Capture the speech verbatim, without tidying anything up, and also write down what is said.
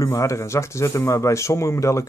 Volume harder en zachter zetten, maar bij sommige modellen.